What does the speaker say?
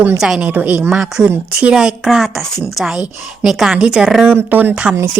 มิใจในตัวเองมากขึ้นที่ได้กล้าตัดสินใจ ในการที่จะเริ่มต้นทำในสิ่ง